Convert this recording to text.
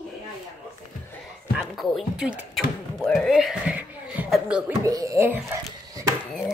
I'm going to the tour. I'm going there.